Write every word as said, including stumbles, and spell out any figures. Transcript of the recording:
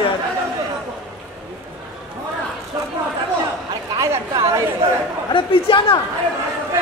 अरे काय करतो? अरे पीछे आना.